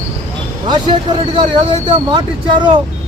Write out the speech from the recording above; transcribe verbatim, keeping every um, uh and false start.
రాజశేఖర రెడ్డి గారు ఏదైతే మాట ఇచ్చారో.